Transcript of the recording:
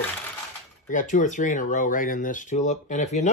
I got two or three in a row right in this tulip. And if you